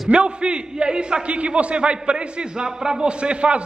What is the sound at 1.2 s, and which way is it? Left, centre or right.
A man's voice, right.